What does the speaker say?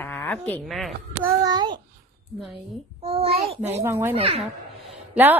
ครับเก่งมาก ไว้ ไหน ไว้ ไหนวางไว้ไหนครับ แล้ว